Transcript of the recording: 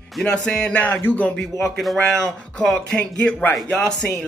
You know what I'm saying? Now you gonna be walking around called Can't Get Right. Y'all seen